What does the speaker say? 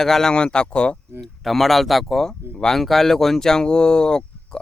ఎండాకాలం కొంచెం తక్కువ, టమాటాలు తక్కువ, వంకాయలు కొంచెం.